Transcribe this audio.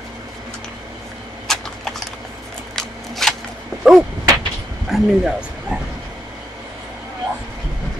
Oh, I knew that was going to happen.